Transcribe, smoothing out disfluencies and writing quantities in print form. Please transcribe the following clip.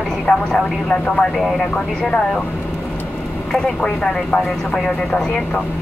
Solicitamos abrir la toma de aire acondicionado que se encuentra en el panel superior de tu asiento.